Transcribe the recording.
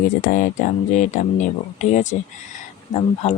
তাই এটা আমি নেবো, ঠিক আছে। আমি ভালো।